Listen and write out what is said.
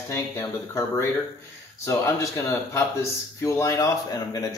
Tank down to the carburetor. So I'm just going to pop this fuel line off and I'm going to